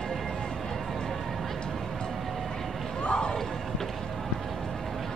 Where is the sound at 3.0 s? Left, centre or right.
Left.